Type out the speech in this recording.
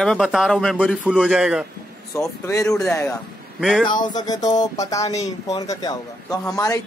मैं बता रहा हूँ मेमोरी फुल हो जाएगा, सॉफ्टवेयर उड़ जाएगा। मैं हो सके तो पता नहीं फोन का क्या होगा। तो हमारे।